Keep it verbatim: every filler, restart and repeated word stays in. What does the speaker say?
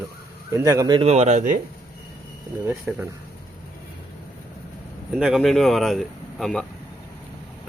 எந்த கம்ப்ளைண்ட்டுமே வராது. இந்த வேஸ்ட்டு காணும், எந்த கம்ப்ளைண்ட்டுமே வராது. ஆமாம்.